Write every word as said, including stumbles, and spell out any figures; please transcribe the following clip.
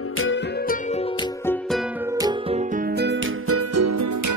(no speech)